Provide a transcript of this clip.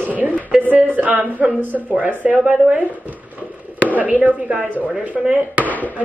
This is from the Sephora sale, by the way. Let me know if you guys ordered from it. I